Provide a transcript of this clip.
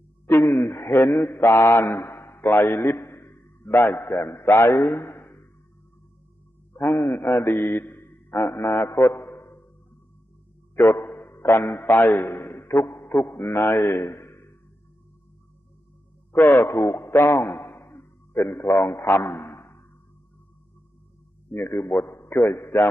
จึงเห็นการไกลลิบ ได้แจ่มใส ทั้งอดีตอนาคต จดกันไป ทุกทุกใน ก็ถูกต้อง เป็นคลองธรรม นี่คือบทช่วยจ